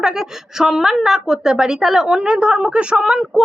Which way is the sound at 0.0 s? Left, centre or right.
Centre.